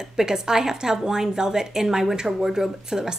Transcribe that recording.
because I have to have wine velvet in my winter wardrobe for the rest